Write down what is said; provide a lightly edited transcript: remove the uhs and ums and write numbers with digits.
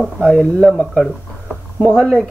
ಆ ಎಲ್ಲ ಮಕ್ಕಳು. ಮೊಹಲ್ಲೆ.